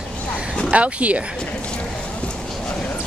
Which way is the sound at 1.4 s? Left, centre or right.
Centre.